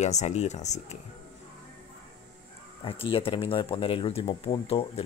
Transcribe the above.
Salir, así que aquí ya termino de poner el último punto del